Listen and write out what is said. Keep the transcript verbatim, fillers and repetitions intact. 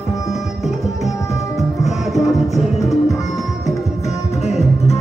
Za ki amince. Eh.